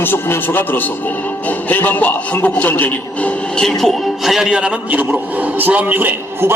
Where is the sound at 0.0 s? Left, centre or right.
Left.